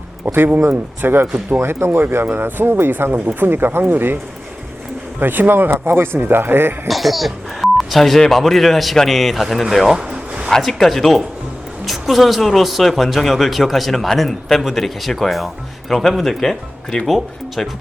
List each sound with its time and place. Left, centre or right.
0.3 s speech: right
1.6 s speech: right
2.0 s speech: right
3.1 s speech: right
5.2 s speech: right
6.8 s speech: centre
10.0 s a sound: right
10.6 s speech: centre